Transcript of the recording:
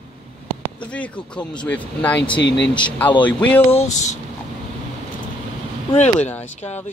The vehicle comes with 19-inch alloy wheels. Really nice car.